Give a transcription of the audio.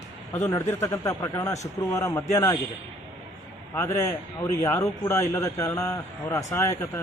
ಅದು ನಡೆದಿರ್ತಕ್ಕಂಥ ಪ್ರಕರಣ ಶುಕ್ರವಾರ ಮಧ್ಯಾಹ್ನ ಆಗಿದೆ. ಆದರೆ ಅವ್ರಿಗೆ ಯಾರೂ ಕೂಡ ಇಲ್ಲದ ಕಾರಣ ಅವರ ಅಸಹಾಯಕತೆ.